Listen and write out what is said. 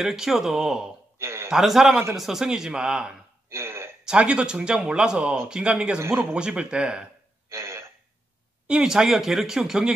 개를 키워도 예. 다른 사람한테는 서성이지만 예. 자기도 정작 몰라서 긴가민가해서 물어보고 싶을 때 예. 이미 자기가 개를 키운 경력이.